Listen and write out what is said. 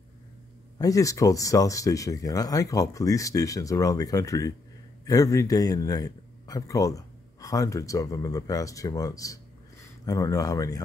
I just called South Station again. I call police stations around the country every day and night. I've called hundreds of them in the past 2 months. I don't know how many.